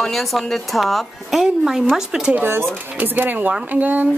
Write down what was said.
Onions on the top, and my mashed potatoes is getting warm again.